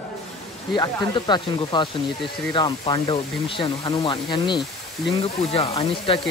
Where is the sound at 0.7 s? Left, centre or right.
Centre.